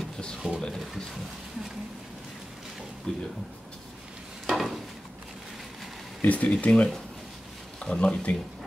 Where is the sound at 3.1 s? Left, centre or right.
Centre.